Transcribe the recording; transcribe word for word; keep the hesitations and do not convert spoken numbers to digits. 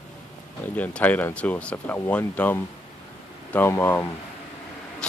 They're getting tighter too, except for that one dumb, dumb um.